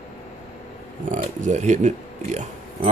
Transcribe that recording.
All right, is that hitting it? Yeah.